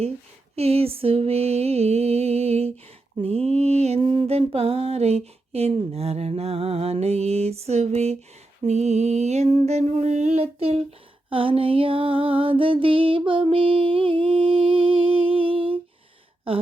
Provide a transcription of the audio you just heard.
இயேசுவே, நீ எந்தன் பாறை, என் அரணான இயேசுவே, நீ எந்தன் உள்ளத்தில் அணையாத தீபமே.